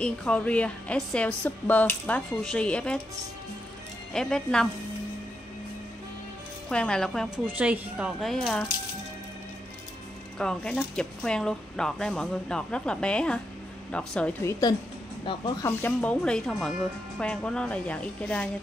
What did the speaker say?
In Korea Excel Super Bát Fuji FS5. Khoen này là khoen Fuji, còn cái nắp chụp khoen luôn. Đọt đây mọi người, đọt rất là bé ha, đọt sợi thủy tinh, đọt có 0.4 ly thôi mọi người. Khoen của nó là dạng Ikeda nha.